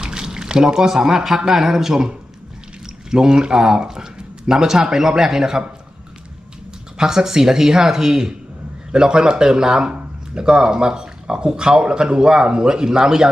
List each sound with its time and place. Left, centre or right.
0.0 s a sound: right
0.9 s speech: centre
1.9 s speech: right
7.0 s speech: centre